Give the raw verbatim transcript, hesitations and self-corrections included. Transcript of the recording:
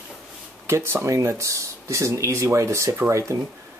Get something that's, this is an easy way to separate them.